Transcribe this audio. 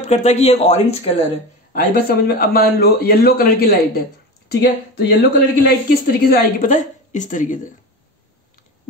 करता है कि ये एक ऑरेंज कलर है। आई बात समझ में? अब मान लो येलो कलर की लाइट है, ठीक है, तो येलो कलर की लाइट किस तरीके से आएगी पता है? इस तरीके से।